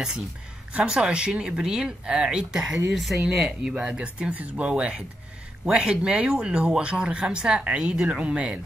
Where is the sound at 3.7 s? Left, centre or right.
Centre.